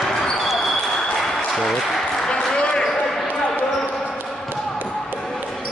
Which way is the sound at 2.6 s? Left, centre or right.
Left.